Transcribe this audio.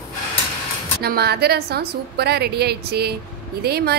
நம்ம அதிரசம் சூப்பராக ரெடி ஆயிடுச்சு. இதே மாதிரி.